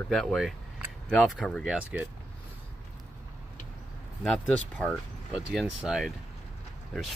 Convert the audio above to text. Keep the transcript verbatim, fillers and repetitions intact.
That way. Valve cover gasket. Not this part, but the inside. There's